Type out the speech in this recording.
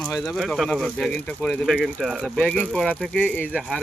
হয়ে যাবে তখন আপনার ব্যাগিংটা করে দেবেন। আচ্ছা, ব্যাগিং করা থেকে এই যে।